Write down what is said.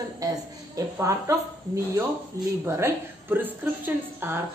As a part of neo-liberal prescriptions are.